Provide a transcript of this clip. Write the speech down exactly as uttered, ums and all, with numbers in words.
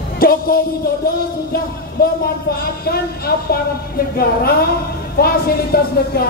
Joko Widodo sudah memanfaatkan aparat negara, fasilitas negara.